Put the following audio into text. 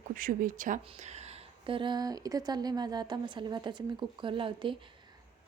खूप शुभेच्छा. तर इथं चाललं आहे माझं आता मसाले भाताचं, मी कुकर लावते.